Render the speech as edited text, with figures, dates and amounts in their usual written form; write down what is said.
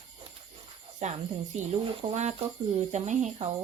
3 ถึง 4 ลูก เพราะว่าก็คือจะไม่ให้เขา